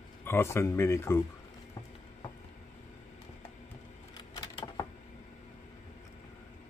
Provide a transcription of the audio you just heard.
Austin Mini Coupe.